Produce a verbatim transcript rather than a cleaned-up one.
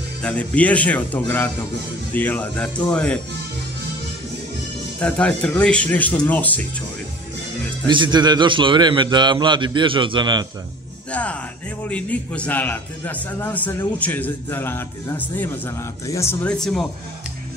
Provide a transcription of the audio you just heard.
Da ne bježe od tog radnog dijela, da to je, taj, taj trliš nešto nosi čovjek. Mislite da je došlo vrijeme da mladi bježe od zanata? Da, ne voli niko zanat, da sad danas se ne uče zanati, danas nema zanata. Ja sam recimo